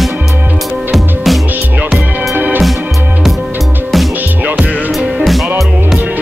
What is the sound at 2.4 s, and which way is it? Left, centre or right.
Music, right.